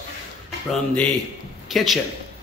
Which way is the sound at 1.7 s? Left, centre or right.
Centre.